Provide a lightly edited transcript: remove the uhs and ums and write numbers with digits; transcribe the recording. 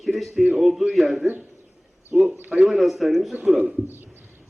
Kireçli'nin olduğu yerde bu hayvan hastanemizi kuralım.